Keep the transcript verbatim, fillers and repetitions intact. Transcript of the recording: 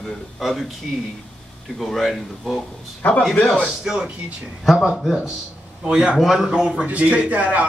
The other key to go right into the vocals. How about this? Even though it's still a key change. How about this? Well, yeah, One- we're going from D Just take that out.